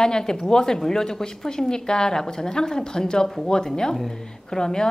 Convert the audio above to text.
자녀한테 무엇을 물려주고 싶으십니까? 라고 저는 항상 던져보거든요. 네. 그러면